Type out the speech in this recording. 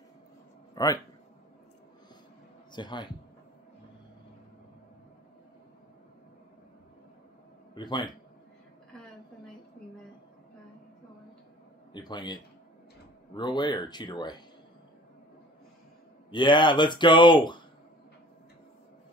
All right. Say hi. What are you playing? The Night We Met by Lorde. Are you playing it real way or cheater way? Yeah, let's go!